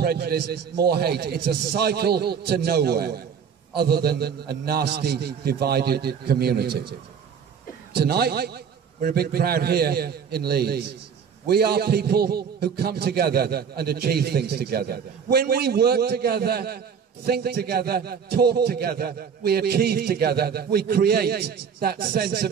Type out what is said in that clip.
Prejudice, more hate. It's a cycle to nowhere other than a nasty, divided community. Tonight, we're a big crowd here in Leeds. We are people who come together and achieve things together. When we work together, think together, talk together, we achieve together, we create that sense of